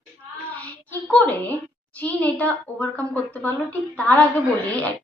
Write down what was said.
কি করে চীন এটা ওভারকাম করতে পারলো, ঠিক তার আগে বলি।